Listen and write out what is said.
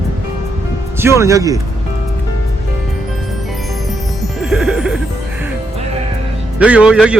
지호는 여기. 여기.